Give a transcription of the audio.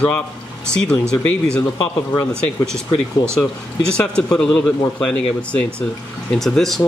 Drop seedlings or babies and they'll pop up around the tank, which is pretty cool. So you just have to put a little bit more planning, I would say, into this one.